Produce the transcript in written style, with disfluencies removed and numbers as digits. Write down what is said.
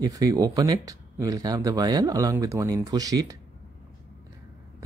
If we open it, we will have the vial along with one info sheet.